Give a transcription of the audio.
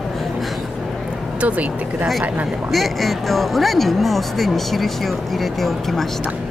どうぞ言ってください。何でも。で、裏にもうすでに印を入れておきました。